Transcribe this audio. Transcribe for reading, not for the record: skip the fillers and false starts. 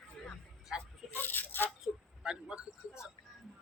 ครับ สุดหมายถึงว่าคือ